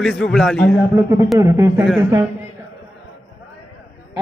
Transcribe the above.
Police भी बुला ली है। आप लोग के बीच।